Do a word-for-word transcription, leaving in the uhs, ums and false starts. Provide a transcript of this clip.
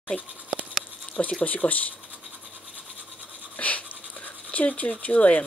はい。ゴシゴシゴシ。チューチューチューはや。